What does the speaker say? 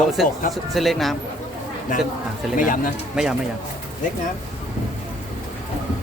เส้น ตกครับ เส้นเล็กน้ำ น้ำ เส้นเส้นเล็ก ไม่ยำนะ ไม่ยำไม่ยำ เล็กน้ำ